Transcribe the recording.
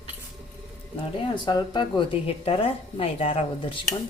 ನೋಡಿ, ಒಂದು ಸ್ವಲ್ಪ ಗೋಧಿ ಹಿಟ್ಟರ ಮೈದಾರ ಉದುರ್ಸ್ಕೊಂಡು.